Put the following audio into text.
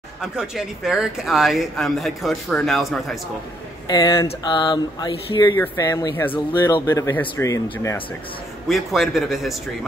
I'm Coach Andy Ferrick. I am the head coach for Niles North High School. And I hear your family has a little bit of a history in gymnastics. We have quite a bit of a history.